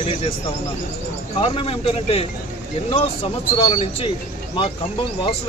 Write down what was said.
తెలియజేస్తా ఉన్నాను. కారణం ఏమిటంటే ఎన్నో సంవత్సరాల నుంచి మా కంభం వాసులు.